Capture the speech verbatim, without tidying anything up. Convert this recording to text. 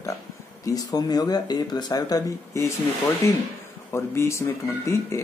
तो इस फॉर्म में हो गया a plus iota b, a इसमें फोर्टीन और बी इसमें ट्वेंटी एट।